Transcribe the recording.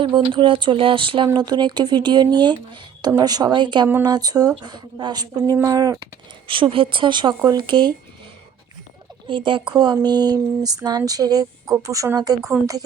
বন্ধুরা, চলে আসলাম নতুন একটি ভিডিও নিয়ে। তোমরা সবাই কেমন আছো? রাস পূর্ণিমার শুভেচ্ছা সকলকেই। এই দেখো, আমি স্নান সেরে গোপুসোনাকে ঘুম থেকে